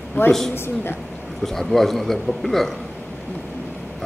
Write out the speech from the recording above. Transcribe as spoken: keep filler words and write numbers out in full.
Because Why do you think that? Because Anwar is not that popular.